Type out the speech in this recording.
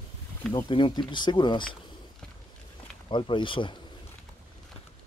Que não tem nenhum tipo de segurança. Olha para isso, ó.